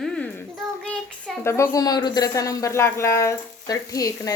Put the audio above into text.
दोघे एक साथ. आता बघू मग, रुद्राचा नंबर लागला तर ठीक, नाही.